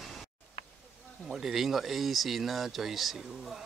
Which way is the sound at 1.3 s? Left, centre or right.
Centre.